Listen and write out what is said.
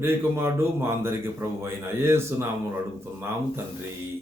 ప్రియకుమారుడు మా అందరికీ ప్రభు అయిన యేసు నామములో అడుగుతున్నాము తండ్రి.